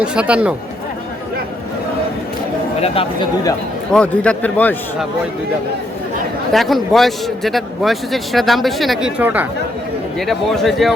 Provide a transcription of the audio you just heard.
57। এটা দাঁত হচ্ছে দুই দাঁত। ও, দুই দাঁতের বয়স। হ্যাঁ, বয়স দুই দাঁত। তা এখন বয়স যেটা বয়স হচ্ছে সেটা দাম বেশি নাকি ছোটটা? যেটা বয়স হয়েছে।